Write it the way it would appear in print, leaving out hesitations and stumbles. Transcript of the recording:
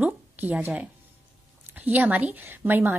किया जाए। ये हमारी मई माह।